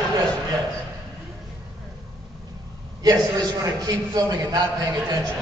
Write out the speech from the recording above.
Question, yes. Yes, unless you want to keep filming and not paying attention.